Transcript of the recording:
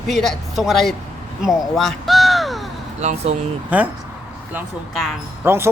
พี่ได้ทรงอะไรเหมาะวะ ลองทรง ฮะ ลองทรงกลาง รองทรง